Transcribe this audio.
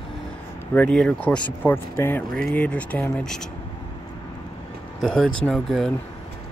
Radiator core support's bent, radiator's damaged. The hood's no good.